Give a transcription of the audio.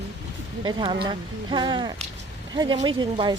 ไปถามนะ ถ้ายังไม่ถึงบ่าย